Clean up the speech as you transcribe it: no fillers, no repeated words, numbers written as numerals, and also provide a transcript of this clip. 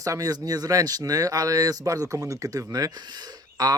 Czasami jest niezręczny, ale jest bardzo komunikatywny. A